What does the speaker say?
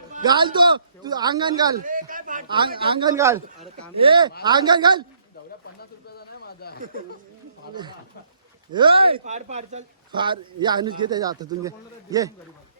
घाल तो, तू अंगण घाल, अंगण घाल, ए अंगण घाल. ए, फार या अनुज, घे त्याच्या हातातून, घे घे.